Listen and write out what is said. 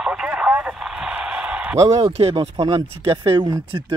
Ok Fred? Ouais, ok, bon, on se prendra un petit café ou une petite